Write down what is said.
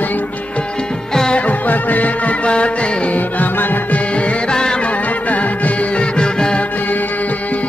Upase upase amang tera mutante.